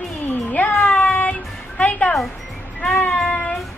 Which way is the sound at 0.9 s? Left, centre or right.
Left.